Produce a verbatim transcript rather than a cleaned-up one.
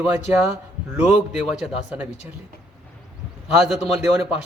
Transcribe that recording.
देवाच्या लोक देवाच्या दासांना विचारले. हा जर तुम्हाला देवाने पाच.